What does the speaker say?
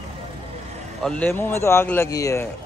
और लेमू में तो आग लगी है।